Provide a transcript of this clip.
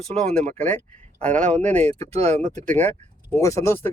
சொல்ல வந்தேன் மக்களே. அதனால் வந்து என்னை திட்டுறதா இருந்தால் திட்டுங்க, உங்கள் சந்தோஷத்துக்கு.